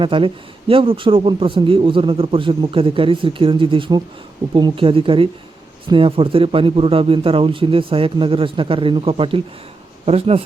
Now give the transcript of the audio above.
आले. या वृक्षारोपण प्रसंगी ओझर नगर परिषद मुख्याधिकारी श्री किरणजी देशमुख, उपमुख्याधिकारी स्नेहा फडतरे, पाणी पुरवठा अभियंता राहुल शिंदे, सहाय्यक नगर रचनाकार रेणुका पाटील, रचना.